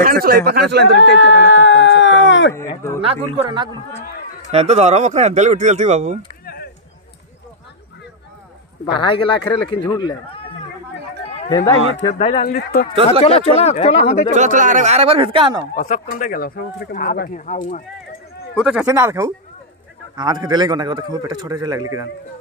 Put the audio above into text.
पखाने चलाई तो ना गुल करे ना गुल। हें तो धरम ओकरा हेंदले उठी जलती बाबू। बाहर गेला खरे लेकिन झूठ ले। हेंदा ये खेत दाइल आनली तो। चलो चलो चलो चलो हंदे चलो चलो अरे बार भेटका न। अशोक कंदे गेल अशोक के मारबा। हां हुआ। वो तो चाचे ना देखाऊ। हाथ के देले कोना को देखो बेटा छोटे छोटे लागली किदान।